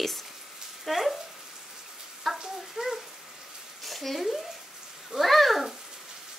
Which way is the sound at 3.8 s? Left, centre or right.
Centre.